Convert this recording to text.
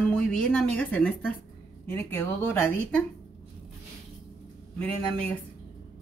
Muy bien, amigas, en estas. Miren, quedó doradita. Miren, amigas.